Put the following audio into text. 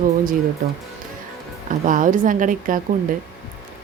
പോവുകയും ചെയ്തു കേട്ടോ. അപ്പോൾ ആ ഒരു സങ്കടം ഇക്കാക്കുണ്ട്.